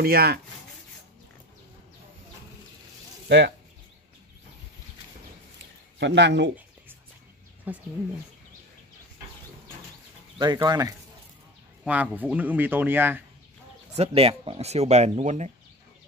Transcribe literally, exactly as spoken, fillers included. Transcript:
Đây ạ. Vẫn đang nụ. Đây các bác này. Hoa của vũ nữ Mitonia rất đẹp, siêu bền luôn đấy.